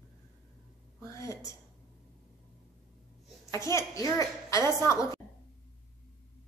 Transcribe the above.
What? I can't, that's not looking.